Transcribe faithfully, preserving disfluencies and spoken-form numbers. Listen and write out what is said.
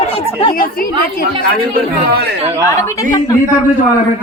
మీ- మీ తరపు నుంచి వాళ్ళ పెట్టండి.